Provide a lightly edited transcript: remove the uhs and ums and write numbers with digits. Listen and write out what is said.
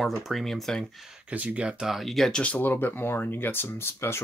Of a premium thing because you get just a little bit more and you get some special.